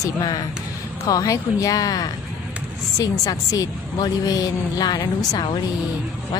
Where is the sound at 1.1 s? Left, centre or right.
Left.